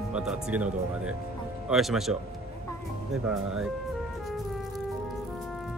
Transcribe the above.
また次の動画でお会いしましょう。バイバイ。